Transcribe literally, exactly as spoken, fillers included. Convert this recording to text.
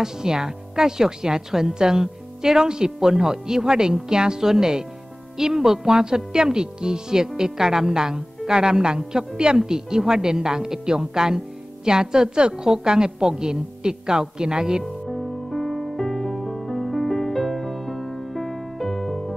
城佮属城的村庄，这拢是分予以法莲子孙的。𪜶无赶出踮伫基色的迦南人，迦南人却踮伫以法莲人的中间，成做做苦工的仆人，直到今仔日。